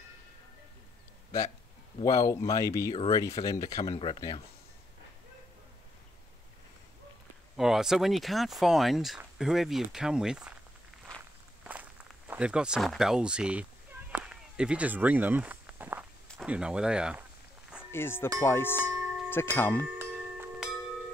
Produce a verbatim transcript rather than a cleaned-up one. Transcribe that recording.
That well may be ready for them to come and grab now. All right, so when you can't find whoever you've come with, they've got some bells here. If you just ring them, you know where they are. Is the place to come.